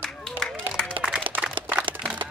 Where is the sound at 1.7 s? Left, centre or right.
Right.